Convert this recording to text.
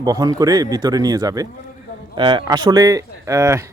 বহন করে ভিতরে নিয়ে যাবে। আসলে।